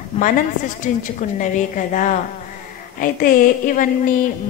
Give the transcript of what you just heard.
మనం సృష్టించుకున్నవే కదా. అయితే ఇవన్నీ.